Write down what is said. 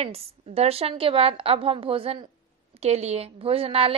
Friends, दर्शन के बाद अब हम भोजन के लिए भोजनालय।